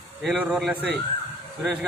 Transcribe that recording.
Eluru rural SI Suresh.